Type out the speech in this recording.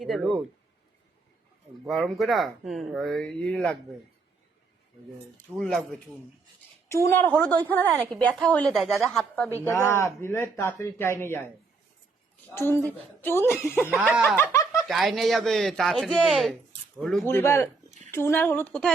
হলুদ গরম করে ই লাগবে, ওই যে চুন লাগবে, চুন। চুন আর হলুদ ওইখানে দেয় নাকি? ব্যথা হইলে দেয়, যাদের হাত পা বেঁকে যায়। না দিলে তাড়াতাড়ি টাইনে যায়। চুন চুন। না, টাইনে যাবে তাড়াতাড়ি এই যে দিলে। হলুদ ভুলভাল। দিলে। চুন আর হলুদ কোথায়?